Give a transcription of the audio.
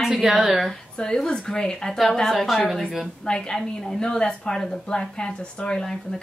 Together. So it was great. I thought that part was really good. Like, I mean, I know that's part of the Black Panther storyline from the